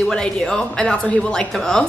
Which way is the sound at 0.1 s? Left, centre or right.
Centre.